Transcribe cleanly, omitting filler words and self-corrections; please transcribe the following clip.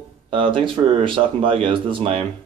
Thanks for stopping by, guys. This is my